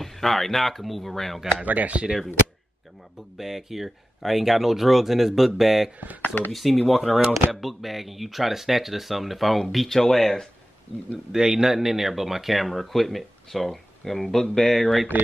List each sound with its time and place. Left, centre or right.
0.0 s speech: centre
1.6 s speech: right
3.3 s speech: centre
11.3 s speech: centre